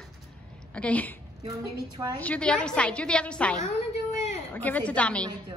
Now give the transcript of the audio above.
Okay. You want me to try? Do the other side. Do the other side. I want to do it. Or give it to Dami.